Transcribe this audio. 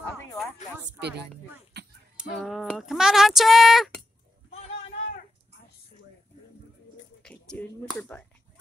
Spitting. Oh, come on, Hunter! Okay, dude, move your butt.